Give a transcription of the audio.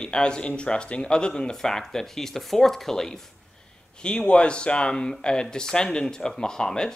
As interesting, other than the fact that he's the fourth caliph. He was a descendant of Muhammad.